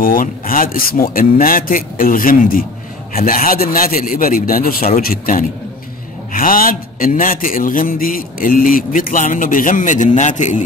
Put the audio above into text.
هون هذا اسمه الناتئ الغمدي. هلا هذا الناتئ الإبري بدنا ندرسه على الوجه الثاني. هذا الناتئ الغمدي اللي بيطلع منه بيغمد الناتئ.